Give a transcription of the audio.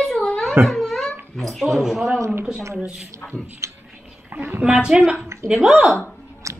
ও সরাও, মুখে সামনে রয়েছে। মাছের দেবো।